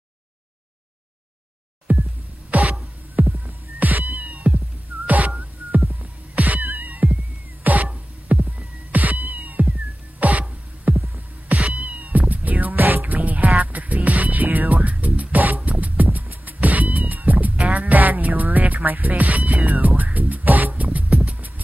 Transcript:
You make me have to feed you, and then you lick my face too.